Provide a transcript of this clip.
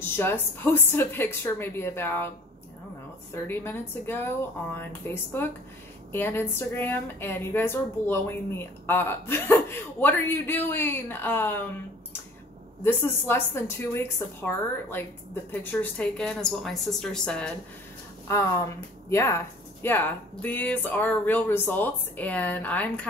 Just posted a picture maybe about, I don't know, 30 minutes ago on Facebook and Instagram, and you guys are blowing me up. What are you doing? This is less than 2 weeks apart. Like, the pictures taken is what my sister said. Yeah, these are real results, and I'm kind